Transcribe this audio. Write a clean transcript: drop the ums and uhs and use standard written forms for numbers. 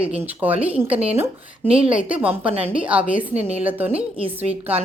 వెలిగించుకోవాలి. ఇంకా నేను నీళ్ళైతే వంపనండి. ఆ వేసిన నీళ్ళతోని ఈ స్వీట్ కార్న్.